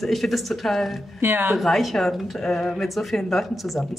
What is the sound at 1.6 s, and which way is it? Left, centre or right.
Speech, centre.